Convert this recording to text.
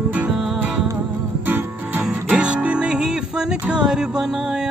इश्क नहीं फनकार बनाया।